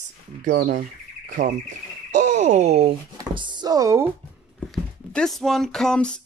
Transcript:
Gonna come. Oh, so this one comes.